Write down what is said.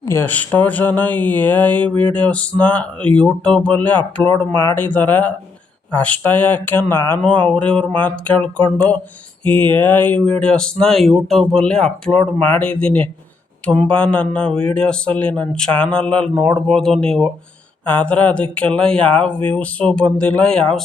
ಎಷ್ಟೋ ಜನ ಈ AI ವೀಡಿಯೋಸ್ನ ಯೂಟ್ಯೂಬಲ್ಲಿ ಅಪ್ಲೋಡ್ ಮಾಡಿದ್ದಾರೆ. ಅಷ್ಟೇ ಯಾಕೆ, ನಾನು ಅವ್ರಿವ್ರ ಮಾತು ಕೇಳಿಕೊಂಡು ಈ AI ವೀಡಿಯೋಸ್ನ ಯೂಟ್ಯೂಬಲ್ಲಿ ಅಪ್ಲೋಡ್ ಮಾಡಿದ್ದೀನಿ. ತುಂಬ ನನ್ನ ವೀಡಿಯೋಸಲ್ಲಿ, ನನ್ನ ಚಾನಲಲ್ಲಿ ನೋಡ್ಬೋದು ನೀವು. ಆದರೆ ಅದಕ್ಕೆಲ್ಲ ಯಾವ ವ್ಯೂಸು ಬಂದಿಲ್ಲ, ಯಾವ.